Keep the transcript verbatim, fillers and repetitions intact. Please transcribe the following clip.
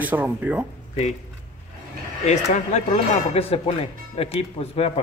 ¿Se rompió? Sí. Esta, no hay problema porque eso se pone. Aquí pues voy a